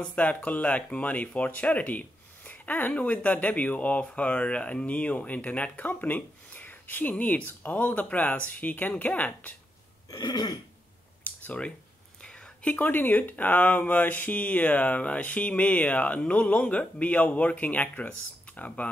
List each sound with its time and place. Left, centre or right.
0.0 s speech: left
11.2 s a sound: left
12.2 s whispering: centre
12.7 s speech: left